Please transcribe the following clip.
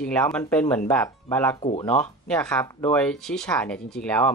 ริงๆแล้วมันเป็นเหมือนแบบบารากุเนาะเนี่ยครับโดยชิชะเนี่ยจริงๆแล้ว